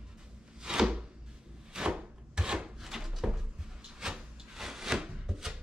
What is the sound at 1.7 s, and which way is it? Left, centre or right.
Wood, right.